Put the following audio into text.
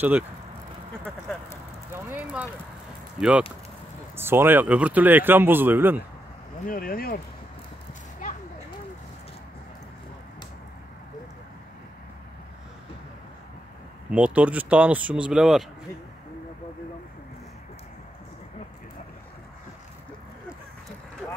Başladık. Canlı yayın mı abi? Yok. Sonra yap. Öbür türlü ekran bozuluyor biliyor musun? Yanıyor yanıyor. Motorcu Thanos'cumuz bile var.